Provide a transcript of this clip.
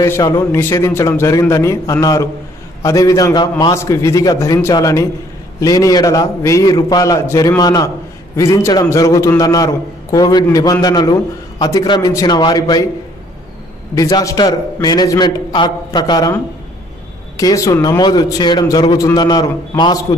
ప్రవేశాలు నిషేధించడం జరిగిందని అన్నారు. అదేవిధంగా మాస్క్ విధిగా ధరించాలని, లేని ఎడల 1000 రూపాయల జరిమానా విధించడం జరుగుతుందన్నారు. కోవిడ్ నిబంధనలు అతిక్రమించిన వారిపై disaster management act ప్రకారం కేసు నమోదు చేయడం జరుగుతుందన్నారు. మాస్క్.